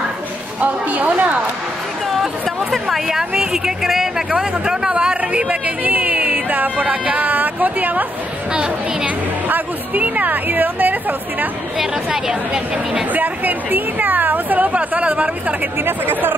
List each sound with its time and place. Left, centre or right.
0.6 s speech: right
2.4 s speech: centre; by 8.1 s right
9.5 s speech: right
11.8 s speech: centre
13.1 s speech: right
15.8 s speech: right